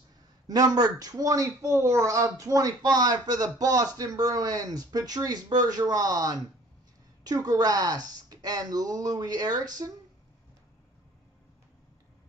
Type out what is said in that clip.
Number 24 of 25 for the Boston Bruins, Patrice Bergeron, Tuukka Rask, and Louis Eriksson.